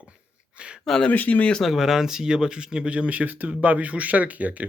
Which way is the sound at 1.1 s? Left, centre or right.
Left.